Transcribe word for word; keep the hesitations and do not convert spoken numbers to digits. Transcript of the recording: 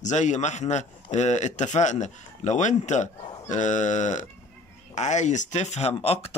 زي ما إحنا آه اتفقنا. لو انت آه عايز تفهم أكتر.